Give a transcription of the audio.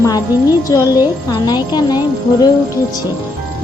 মাদিনী জলে কানায় কানায় ভরে উঠেছে।